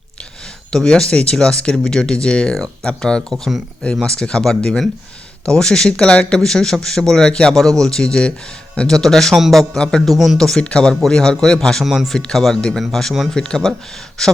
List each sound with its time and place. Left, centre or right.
0.7 s speech: centre
3.3 s speech: centre
4.0 s speech: centre
9.7 s speech: centre
10.1 s speech: centre
10.6 s speech: left
11.9 s speech: centre
12.1 s speech: centre